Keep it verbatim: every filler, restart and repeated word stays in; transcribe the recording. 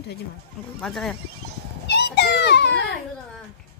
되지 마. 맞아요. 아, 이러잖아.